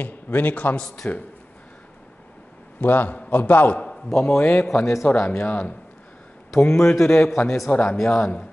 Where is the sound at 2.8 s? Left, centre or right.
Left.